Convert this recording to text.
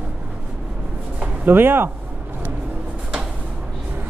लो भैया।